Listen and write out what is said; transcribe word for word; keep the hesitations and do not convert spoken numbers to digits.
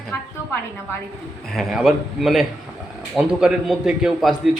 থাকতেও পারি না বাড়িতে। হ্যাঁ, আবার মানে অন্ধকারের মধ্যে কেউ পাশ দিয়ে।